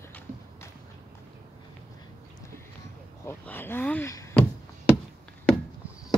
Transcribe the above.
خب الان.